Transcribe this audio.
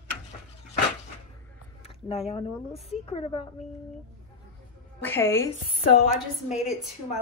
Now y'all know a little secret about me. Okay, so I just made it to my